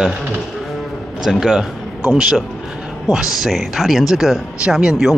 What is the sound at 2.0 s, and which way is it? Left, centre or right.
Speech, centre.